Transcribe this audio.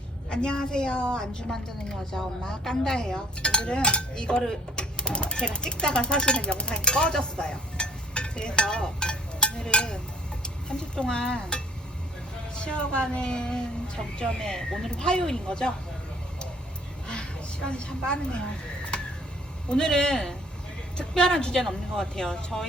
안녕하세요. 안주 만드는 여자 엄마 깐다예요. 오늘은 이거를 제가 찍다가 사실은 영상이 꺼졌어요. 그래서 오늘은 한 주 동안 쉬어가는 정점에, 오늘은 화요일인 거죠? 아, 시간이 참 빠르네요. 오늘은 특별한 주제는 없는 것 같아요. 저희